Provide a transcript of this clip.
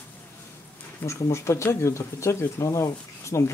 Ножка может подтягивать, да, подтягивать, но она в основном для